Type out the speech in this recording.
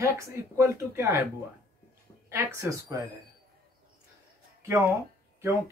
X equal to क्या है बुआ, एक्स स्क्वायर है। क्यों?